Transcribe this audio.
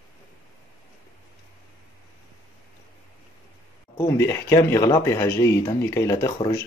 نقوم بإحكام إغلاقها جيدا لكي لا تخرج.